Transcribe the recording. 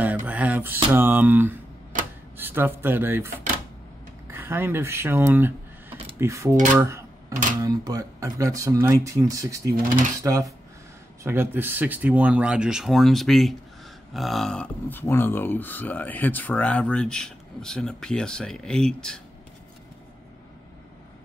I have some stuff that I've kind of shown before, but I've got some 1961 stuff. So I got this 61 Rogers Hornsby. It's one of those hits for average. It was in a PSA 8.